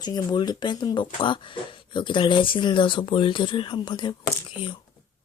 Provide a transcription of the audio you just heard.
나중에 몰드 빼는 법과 여기다 레진을 넣어서 몰드를 한번 해볼게요.